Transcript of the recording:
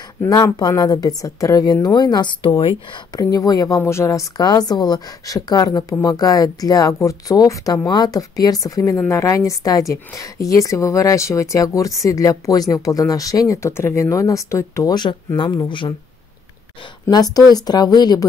Нам понадобится травяной настой. Про него я вам уже рассказывала. Шикарно помогает для огурцов, томатов, перцев именно на ранней стадии. Если вы выращиваете огурцы для позднего плодоношения, то травяной настой тоже нам нужен. Настой из травы либо